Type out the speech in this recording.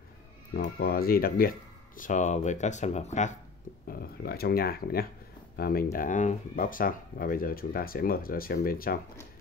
Nó có gì đặc biệt so với các sản phẩm khác ở loại trong nhà các bạn nhé. Và mình đã bóc xong và bây giờ chúng ta sẽ mở ra xem bên trong.